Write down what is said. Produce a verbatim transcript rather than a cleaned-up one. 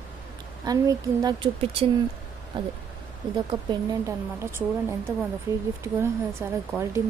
And మీకు ఇందాక చూపించిన అదే ఇదొక పెండెంట్ అనమాట. చూడండి ఎంత బాగుందో. ఫ్రీ గిఫ్ట్ కూడా చాలా క్వాలిటీ.